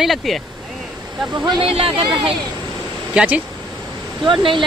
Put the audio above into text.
नहीं लगती है? कबहू नहीं लागत है। क्या चीज? चोट नहीं।